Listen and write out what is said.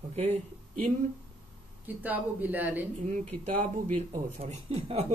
Okay. In Kitabu Bilalin. In Kitabu Bil. Oh, sorry.